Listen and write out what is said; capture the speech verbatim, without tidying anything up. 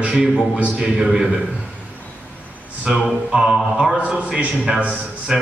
Врачей в области аюрведы. So uh, our association has seven.